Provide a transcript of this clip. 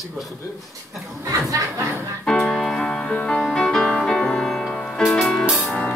Zie wat gebeurt.